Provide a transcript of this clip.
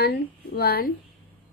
1 1।